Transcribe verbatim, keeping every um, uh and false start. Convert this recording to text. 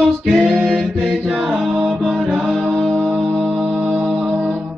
Que te llamará.